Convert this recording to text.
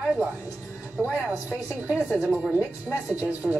Sidelines. The White House facing criticism over mixed messages from the